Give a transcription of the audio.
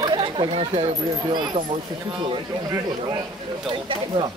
Kijk, en als jij op een gegeven moment zegt, ik kan wel iets van voetballen, ik kan voetballen. Ja.